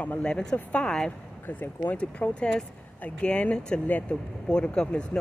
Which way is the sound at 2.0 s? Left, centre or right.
Centre.